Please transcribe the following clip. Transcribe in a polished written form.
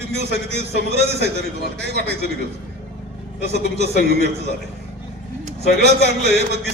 3 दिवसांनी ते समुद्र दिसायचं नाही तुम्हाला, काही वाटायचं नाही त्याचं. तसं तुमचं संगमनेरचं झालंय. सगळं चांगलं आहे, पण.